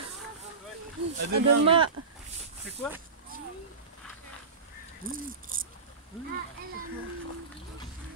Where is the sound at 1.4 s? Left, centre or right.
Right.